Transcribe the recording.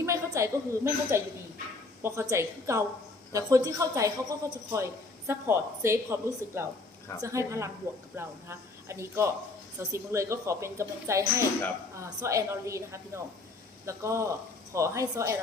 ไม่เข้าใจก็คือไม่เข้าใจอยู่ดีบอกเข้าใจคือเก่าแต่คนที่เข้าใจเขาก็จะคอย support save ความรู้สึกเรา ครับ จะให้พลังบวกกับเรานะคะ อันนี้ก็สาวศรีเมืองเลยก็ขอเป็นกำลังใจให้ ครับ ซ้อแอนอรดีนะคะพี่น้อง แล้วก็ขอให้ซ้อแอน